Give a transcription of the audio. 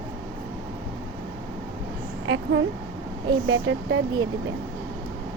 এখন এই ব্যাটারটা দিয়ে দিবে।